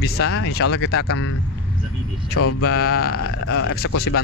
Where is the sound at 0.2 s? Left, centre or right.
Left.